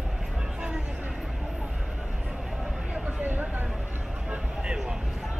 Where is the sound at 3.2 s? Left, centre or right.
Right.